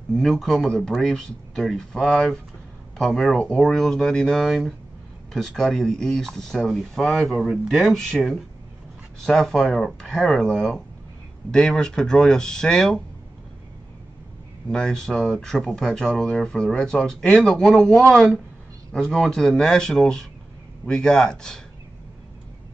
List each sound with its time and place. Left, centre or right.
0.1 s speech: centre
14.7 s speech: centre